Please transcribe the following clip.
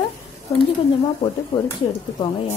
கொஞ்சம் கொஞ்சமாக போட்டு பொரித்து எடுத்துக்கோங்க.